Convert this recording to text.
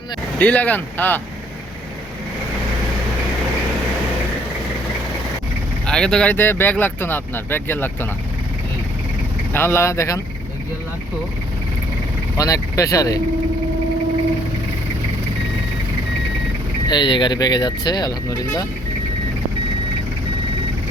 D লাগান। হ্যাঁ, আগে তো গাড়িতে ব্যাগ লাগতো না আপনার, ব্যাগ গিয়ার লাগতো না, এখন লাগান দেখান। লাগতো। অনেক প্রেসারে। এই যে গাড়ি ব্যাগে যাচ্ছে, আলহামদুলিল্লাহ।